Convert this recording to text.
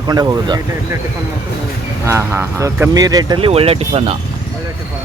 ಮಾಡ್ಕೊಂಡೇ ಹೋಗೋದು. ಇಲ್ಲೇ ಟಿಫನ್ ಮಾಡ್ಕೊಂಡು ಹೋಗೋದು. ಹಾಂ ಹಾಂ ಹಾಂ ಕಮ್ಮಿ ರೇಟಲ್ಲಿ ಒಳ್ಳೆ ಟಿಫನ್. ಒಳ್ಳೆ ಟಿಫನ್.